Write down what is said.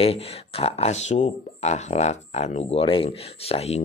Kaasup akhlak anu goreng sahingga.